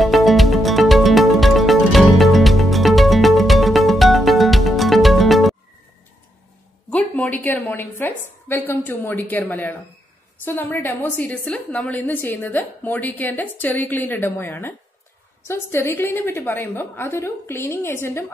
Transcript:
Good Modicare morning friends, welcome to Modicare Malayalam. So നമ്മുടെ demo സീരീസിൽ നമ്മൾ ഇന്ന് ചെയ്യുന്നത് മോഡികെയറിന്റെ സ്റ്റെറി ക്ലീന്റെ ഡെമോയാണ്. സോ സ്റ്റെറി ക്ലീനെ പറ്റി പറയുമ്പോൾ അതൊരു ക്ലീനിങ് ഏജന്റും